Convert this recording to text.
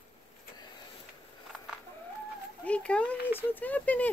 Hey guys, what's happening?